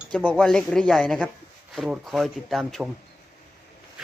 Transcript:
จะบอกว่าเล็กหรือใหญ่นะครับ โปรดคอยติดตามชม